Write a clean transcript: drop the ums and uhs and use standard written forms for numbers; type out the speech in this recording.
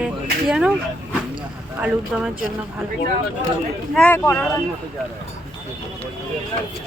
কি জানো, আলুর দমের জন্য ভালো। হ্যাঁ, করলা।